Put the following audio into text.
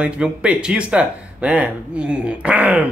A gente vê um petista, né?